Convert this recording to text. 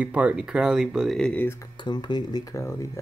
Partly cloudy, but it is completely cloudy.